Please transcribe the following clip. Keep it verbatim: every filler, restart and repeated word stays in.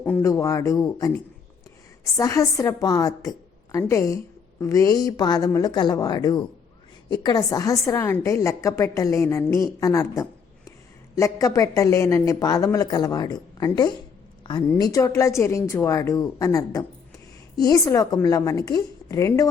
ఉండువాడు అని. సహస్రపాత్ అంటే వేయి పాదములు కలవాడు. ఇక్కడ సహస్ర అంటే లెక్క పెట్టలేనన్ని అని అర్థం. లెక్క పెట్టలేనన్ని పాదములు కలవాడు అంటే అన్ని చోట్ల చెరించువాడు అని అర్థం. ఈ శ్లోకంలో మనకి రెండు.